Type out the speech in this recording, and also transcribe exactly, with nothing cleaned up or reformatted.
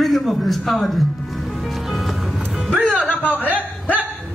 Bring him up, there's power there. Bring out that power. Eh, eh.